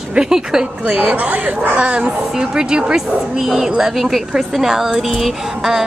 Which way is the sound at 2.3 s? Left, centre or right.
Centre.